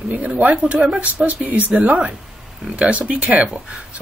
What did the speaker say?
Y equal to mx plus b is the line. Okay, so be careful. So.